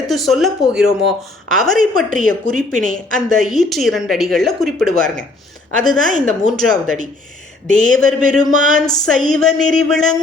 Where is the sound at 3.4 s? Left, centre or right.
Centre.